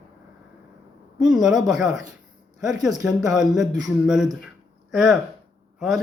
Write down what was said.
Bunlara bakarak herkes kendi haline düşünmelidir. Eğer hali